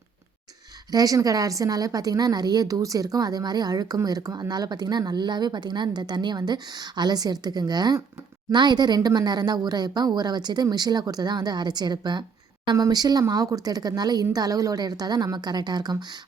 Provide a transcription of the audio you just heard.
Ration கடை அரிசினாலே பார்த்திங்கன்னா நிறைய தூசி இருக்கும், அதே மாதிரி அழுக்கும் இருக்கும். அதனால் பார்த்திங்கன்னா நல்லாவே பார்த்திங்கன்னா இந்த தண்ணியை வந்து அலசி எடுத்துக்கோங்க. நான் இதை 2 மணி நேரம் தான் ஊற வைப்பேன். ஊற வச்சுட்டு மிஷினில் கொடுத்து தான் வந்து அரைச்சி எடுப்பேன். நம்ம மிஷினில் மாவு கொடுத்து எடுக்கிறதுனால இந்த அளவுலோட எடுத்தால் தான் நமக்கு கரெக்டாக இருக்கும்.